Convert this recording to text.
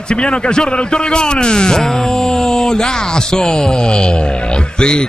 Maximiliano Cayorda, el autor del gol. Golazo de